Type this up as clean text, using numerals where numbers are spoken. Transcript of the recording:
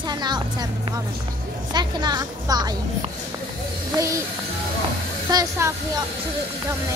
10 out of 10 performance. Second half, 5. First half we absolutely dominated.